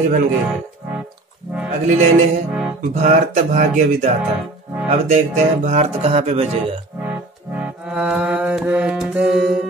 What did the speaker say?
बन गई है। अगली लाइन है भारत भाग्य विधाता। अब देखते हैं भारत कहाँ पे बजेगा। भारत।